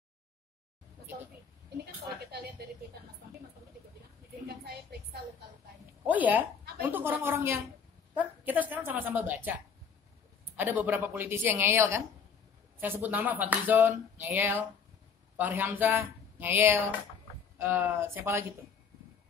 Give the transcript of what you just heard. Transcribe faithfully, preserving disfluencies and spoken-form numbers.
Mas Tompi, ini kan kalau kita lihat dari cuitan Mas Tompi, Mas Tompi juga bilang, izinkan saya periksa luka-lukanya. Oh iya, untuk orang-orang yang kan kita sekarang sama-sama baca. Ada beberapa politisi yang ngeyel kan? Saya sebut nama Fadli Zon, ngeyel, Fahri Hamzah, ngeyel, uh, siapa lagi tuh?